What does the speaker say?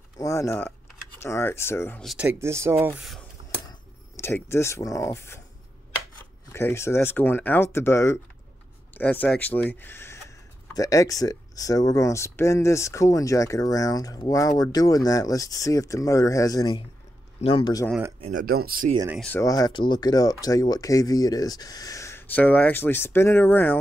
Why not? All right, so let's take this off. Take this one off. Okay, so that's going out the boat. That's actually the exit. So we're going to spin this cooling jacket around. While we're doing that, let's see if the motor has any numbers on it, and I don't see any, so I'll have to look it up, tell you what KV it is. So I actually spin it around.